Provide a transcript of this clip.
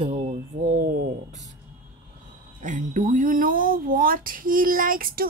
The words. And do you know what he likes to